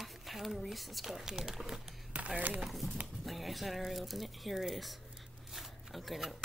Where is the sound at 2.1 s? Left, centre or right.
Right.